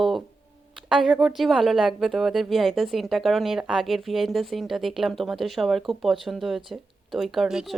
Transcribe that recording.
আশা করছি ভালো লাগবে তোমাদের বিহাইন্ড the সিনটা, কারণ এর আগের বিহাইন্ড the সিনটা দেখলাম তোমাদের সবার খুব পছন্দ হয়েছে, তো ওই কারণের।